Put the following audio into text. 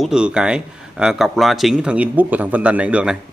Từ cái cọc loa chính, thằng input của thằng phân tần này cũng được này.